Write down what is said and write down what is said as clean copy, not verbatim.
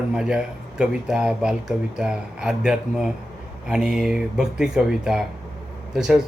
माझ्या कविता, बालकविता, अध्यात्म आणि भक्ती कविता तसंच.